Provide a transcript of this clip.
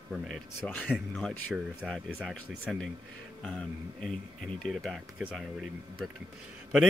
were made. So I'm not sure if that is actually sending any data back because I already bricked them. But